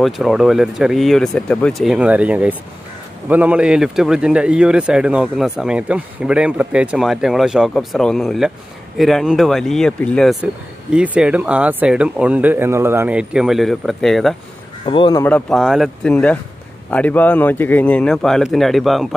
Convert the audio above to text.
Approach road പോലെ ഒരു ചെറിയൊരു സെറ്റപ്പ് ചെയ്യുന്നതായിരിക്കും ഗൈസ്. അപ്പോൾ നമ്മൾ ഈ ലിഫ്റ്റ് ബ്രിഡ്ജിന്റെ ഈ ഒരു സൈഡ് നോക്കുന്ന സമയത്തും ഇവിടെയും പ്രത്യേകിച്ച് മാറ്റങ്ങളോ ഷോക്ക് അബ്സറോ ഒന്നുമില്ല. ഈ രണ്ട് വലിയ പില്ലേഴ്സ് ഈ സൈഡും ആ സൈഡും ഉണ്ട് എന്നുള്ളതാണ് ഏറ്റവും വലിയൊരു പ്രത്യേകത. അപ്പോൾ നമ്മുടെ പാലത്തിന്റെ അടിഭാഗം നോക്കിക്കഴിഞ്ഞ് കഴിഞ്ഞാൽ പാലത്തിന്റെ അടിഭാഗം.